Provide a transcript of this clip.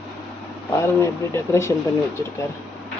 பாருங்கள் எப்படி டெக்கரேஷன் பண்ணி வச்சுருக்காரு.